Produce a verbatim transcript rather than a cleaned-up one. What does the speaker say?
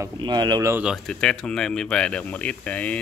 Cũng lâu lâu rồi, từ Tết hôm nay mới về được một ít cái.